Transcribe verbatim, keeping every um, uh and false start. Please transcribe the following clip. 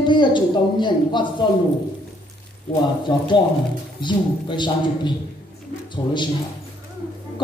Bây giờ chủ tàu nhận và cho lù và cho cho này dù cái sáng chụp đi thổ lấy sự.